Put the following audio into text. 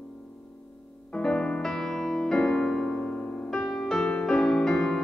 (no speech)